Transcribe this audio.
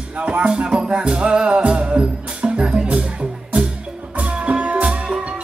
ระวังนะพวกท่าน เออ ได้ไม่ดี